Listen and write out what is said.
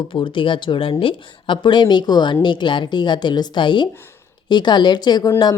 పూర్తిగా చూడండి, అప్పుడే మీకు అన్నీ క్లారిటీగా తెలుస్తాయి. ఇక లేట్ చేయకుండా.